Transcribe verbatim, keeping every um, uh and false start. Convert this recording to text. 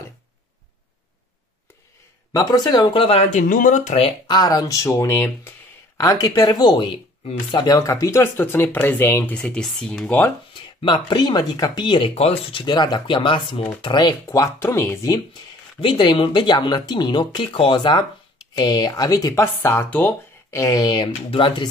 Ma proseguiamo con la variante numero tre, arancione. Anche per voi, mm, abbiamo capito la situazione presente, siete single, ma prima di capire cosa succederà da qui a massimo tre quattro mesi, vedremo, vediamo un attimino che cosa eh, avete passato eh, durante le